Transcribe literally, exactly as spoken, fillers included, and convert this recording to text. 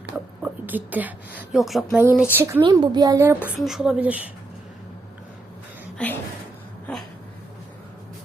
Gitti. Yok yok, ben yine çıkmayayım. Bu bir yerlere pusmuş olabilir. Ay. Ay.